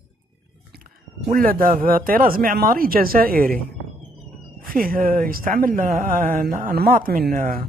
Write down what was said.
ولا طراز معماري جزائري، فيه يستعمل أنماط من.